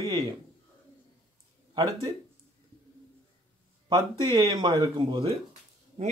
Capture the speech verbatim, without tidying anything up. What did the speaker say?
AM. அடுத்து பத்து ஏஎம்மாக இருக்கும்போது.